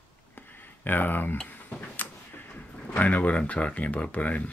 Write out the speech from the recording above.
I know what I'm talking about, but I'm